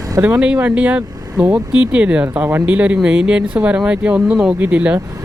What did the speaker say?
സത്യം പറഞ്ഞാൽ ഈ വണ്ടി ഞാൻ നോക്കിയിട്ടില്ല കേട്ടോ. വണ്ടിയിലൊരു മെയിന്റെനൻസ് പരമായിട്ട് ഒന്നും നോക്കിയിട്ടില്ല.